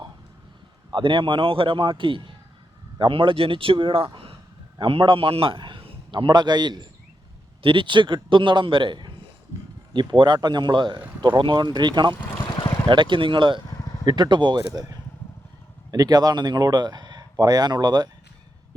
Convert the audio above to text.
അതിനെ മനോഹരമാക്കി നമ്മൾ ജനിച്ചു വീണ നമ്മുടെ മണ്ണ് നമ്മുടെ കയ്യിൽ തിരിച്ച് കിട്ടുന്നിടം വരെ ഈ പോരാട്ടം നമ്മൾ തുടർന്നുകൊണ്ടിരിക്കണം. ഇടയ്ക്ക് നിങ്ങൾ ഇട്ടിട്ട് പോകരുത്. എനിക്കതാണ് നിങ്ങളോട് പറയാനുള്ളത്.